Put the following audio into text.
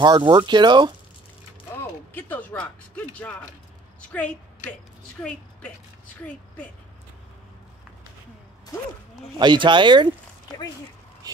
Hard work, kiddo. Oh, get those rocks. Good job. Scrape it, scrape it, scrape it. Whew. Are you tired? Get right here.